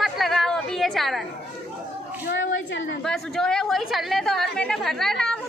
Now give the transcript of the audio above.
मत लगाओ अभी ये चारा जो है वही चलने, बस जो है वही चलने दो। हर महीने भर रहा है ना हम।